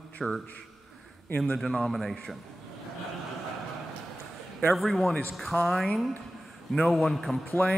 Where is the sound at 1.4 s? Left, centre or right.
Centre.